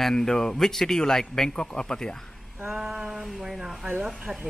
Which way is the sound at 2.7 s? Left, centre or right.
Centre.